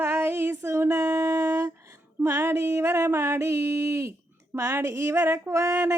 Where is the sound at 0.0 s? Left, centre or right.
Right.